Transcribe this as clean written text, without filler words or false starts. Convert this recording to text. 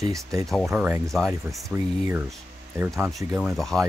They told her anxiety for 3 years. Every time she go into high